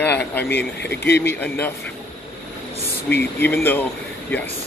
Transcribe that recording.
That, I mean, it gave me enough sweet, even though, yes,